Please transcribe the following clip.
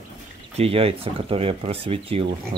Те яйца, которые я просветил.